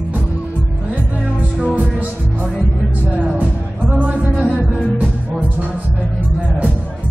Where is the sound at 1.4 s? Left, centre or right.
Right.